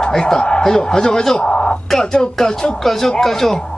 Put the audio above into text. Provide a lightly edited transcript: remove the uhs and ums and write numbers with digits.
Ahí está, cayó, cayó, cayó. Cayó, cayó, cayó, cayó.